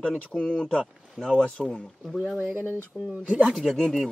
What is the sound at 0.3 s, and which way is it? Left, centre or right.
Speech, left.